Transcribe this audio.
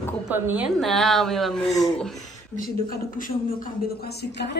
Culpa minha não, meu amor. Bicho, deu cada puxão no meu cabelo, quase ficaram.